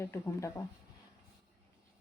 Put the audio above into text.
একটু ঘুমটা পা।